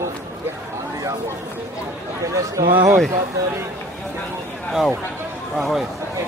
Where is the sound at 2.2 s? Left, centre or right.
Right.